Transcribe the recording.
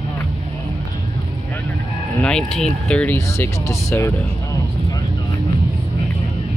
1936 DeSoto.